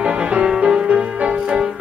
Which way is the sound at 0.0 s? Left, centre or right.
Right.